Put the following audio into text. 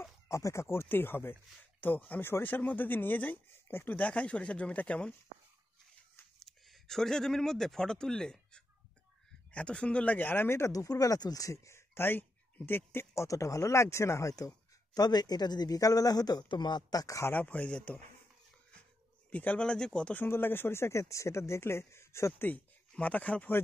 অপেক্ষা করতেই হবে। তো আমি সরিষার মধ্যে দিয়ে নিয়ে যাই, একটু দেখাই সরিষার জমিটা কেমন। সরিষা জমির মধ্যে ফটো তুললে এত সুন্দর লাগে। আর আমি এটা দুপুরবেলা তুলছি, তাই দেখতে অতটা ভালো লাগছে না হয়তো, তবে এটা যদি বিকালবেলা হতো তো মাথা খারাপ হয়ে যেত। বিকালবেলা যে কত সুন্দর লাগে সরিষা ক্ষেত, সেটা দেখলে সত্যিই মাথা খারাপ হয়ে।